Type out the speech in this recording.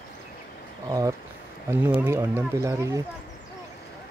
और अन्नू अभी अंडम पिला रही है।